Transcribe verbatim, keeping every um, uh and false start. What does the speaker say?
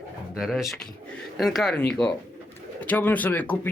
O, dereszki. Ten karmnik, o. Chciałbym sobie kupić.